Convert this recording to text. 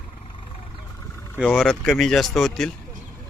व्यवहारात कमी जास्त होतील.